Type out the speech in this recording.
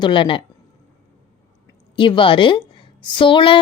இவ்வாறு சோழ